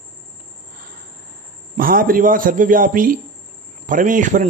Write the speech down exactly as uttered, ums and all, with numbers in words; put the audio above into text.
Maha Periyava சர்வவியாபி Parameswaran.